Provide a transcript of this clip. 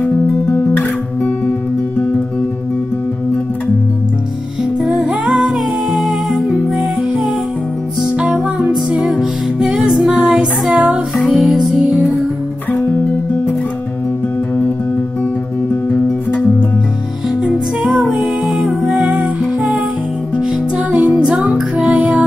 The land in which I want to lose myself is you. Until we wake, darling, don't cry.